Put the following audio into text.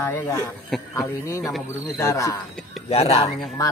Ya. Kali ini nama burungnya Zara. Zara. Yang kemarin.